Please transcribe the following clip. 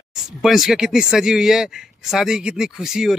वंशिका कितनी सजी हुई है, शादी की कितनी खुशी हो रही।